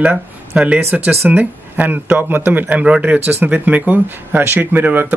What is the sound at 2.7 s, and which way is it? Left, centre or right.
Speech, right.